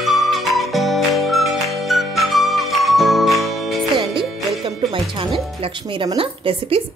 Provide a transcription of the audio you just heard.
నమస్తే అండి, welcome to my channel Lakshmi Ramana recipes.